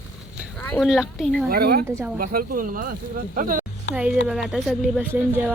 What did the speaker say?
ऊन लागते ना नंतर जावा. गाईज, बघा, आता सगळी बसले जेवा.